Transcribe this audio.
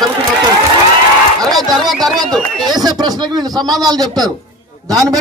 అరవద్దు, అరవద్దు, అరవద్దు. వేసే ప్రశ్నలకు వీళ్ళు సమాధానాలు చెప్తారు. దాన్ని.